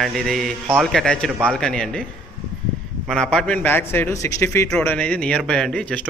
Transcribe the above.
And ఇది హాల్కి attached balcony అండి. మన apartment back side 60 feet road అనేది నియర్ బై అండి. జస్ట్.